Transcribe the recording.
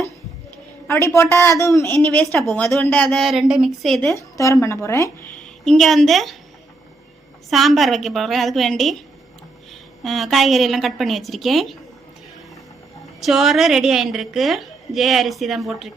அப்படி போட்டால் அதுவும் இனி வேஸ்ட்டாக போகும். அது வந்து அதை ரெண்டும் மிக்ஸ் செய்து தோரம் பண்ண போகிறேன். இங்கே வந்து சாம்பார் வைக்க போகிறேன். அதுக்கு வேண்டி காய்கறி எல்லாம் கட் பண்ணி வச்சுருக்கேன். சோறு ரெடி ஆகிட்டுருக்கு. ஜே அரிசி தான் போட்டிருக்கேன்.